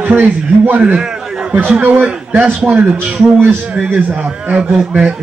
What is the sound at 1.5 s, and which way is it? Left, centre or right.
Speech, right.